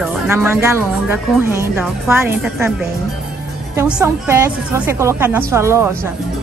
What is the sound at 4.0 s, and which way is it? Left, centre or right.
A woman's voice, centre.